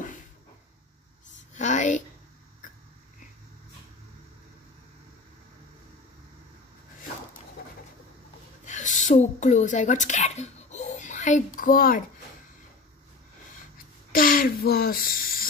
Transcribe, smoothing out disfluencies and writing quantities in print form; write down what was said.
Psych. So close, I got scared. Oh my god. That was